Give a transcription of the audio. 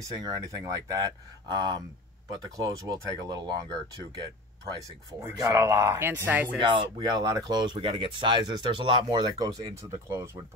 Or anything like that. But the clothes will take a little longer to get pricing for. We got a lot. And sizes. We got a lot of clothes. We got to get sizes. There's a lot more that goes into the clothes when